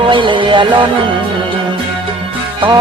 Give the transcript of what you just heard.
วยเหลือล้น